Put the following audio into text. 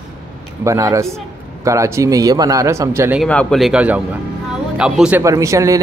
बनारस, कराची में ये बनारस, हम चलेंगे, मैं आपको लेकर जाऊंगा। अब्बू से परमिशन ले।